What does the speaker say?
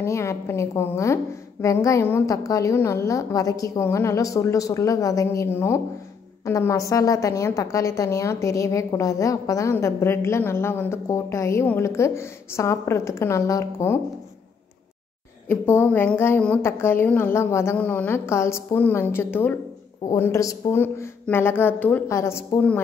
பண்ணி ஆட் பண்ணிக்கோங்க. வெங்காயமும் தக்காளியும் நல்லா வதக்கிக்கோங்க. நல்லா சுருள சுருள வதங்கிடணும். அந்த மசாலா தனியாக தக்காளி தனியாக தெரியவே கூடாது. அப்போ தான் அந்த ப்ரெட்டில் நல்லா வந்து கோட்டாகி உங்களுக்கு சாப்பிட்றதுக்கு நல்லாயிருக்கும். இப்போது வெங்காயமும் தக்காளியும் நல்லா வதங்கினோன்னே 1/4 ஸ்பூன் மஞ்சத்தூள், 1.5 ஸ்பூன் மிளகாத்தூள், 1/2 ஸ்பூன்.